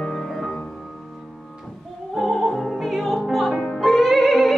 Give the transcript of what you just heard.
Oh mio bambino.